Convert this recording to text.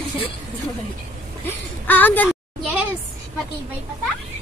Ah, ang ganda. Yes! Matibay pa ta.